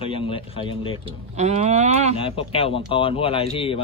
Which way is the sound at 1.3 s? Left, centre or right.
Centre.